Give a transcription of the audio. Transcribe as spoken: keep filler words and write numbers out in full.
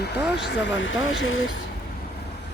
Вантаж, завантажились.